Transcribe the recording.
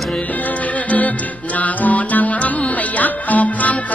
หรือ นางอนางำไม่ยักตอบคำ